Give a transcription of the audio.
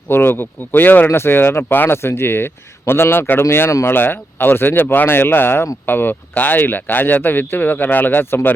ஒரு குயவர் என்ன செய்கிறாருன்னா, பானை செஞ்சு முதல் நாள் கடுமையான மழை, அவர் செஞ்ச பானையெல்லாம் காயில் காஞ்சாதான் விற்று ஏதோ 4 காசு சம்பாதிக்க.